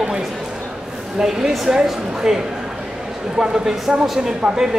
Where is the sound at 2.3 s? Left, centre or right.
Centre.